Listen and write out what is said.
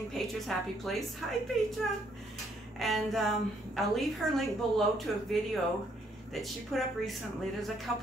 Paetra's Happy Place. Hi, Paetra. And I'll leave her link below to a video that she put up recently. There's a couple.